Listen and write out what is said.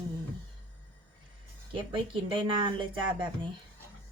เก็บไว้กินได้นานเลยจ้าแบบนี้